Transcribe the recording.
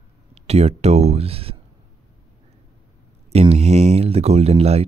to your toes. Inhale the golden light.